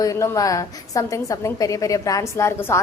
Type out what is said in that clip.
இன்னும் something something பெரிய பெரிய பிராண்ட்ஸ்லாம் இருக்குது. ஸோ.